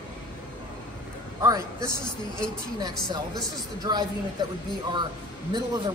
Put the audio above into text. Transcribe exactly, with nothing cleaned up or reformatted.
All right, this is the eighteen X L. This is the drive unit that would be our middle of the